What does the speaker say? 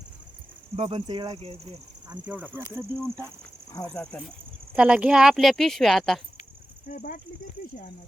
बाबांचा येळा घे दे. आणि तेवढा फक्त देऊन टाक. हा, जाताना. चला, घ्या आपल्या पिशव्या आता. हे बाटली दे, पिशवी आणा.